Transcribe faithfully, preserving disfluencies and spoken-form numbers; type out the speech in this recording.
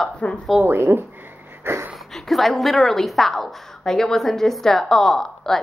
Up from falling. Because I literally fell. Like, it wasn't just a, oh, like,